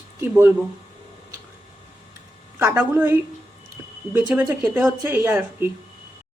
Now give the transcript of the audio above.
কি বলবো, কাঁটাগুলো এই বেছে বেছে খেতে হচ্ছে এই আর কি।